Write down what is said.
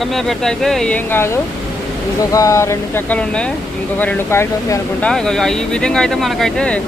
మీద పెడితే అయితే ఏం కాదు. ఇంకొక 2 చెక్కలు ఉన్నాయి, ఇంకొక 2 కాయలు వస్తాయి అనుకుంటా. ఈ విధంగా అయితే మనకైతే.